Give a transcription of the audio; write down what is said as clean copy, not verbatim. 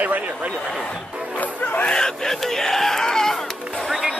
Hey, right here, right here, right here. Put your hands in the air! Freaking